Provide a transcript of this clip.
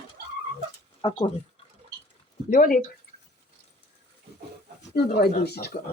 А коли? Льолік. Ну, давай, Дусечка.